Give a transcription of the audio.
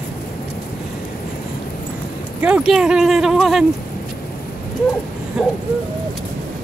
Go get her, little one.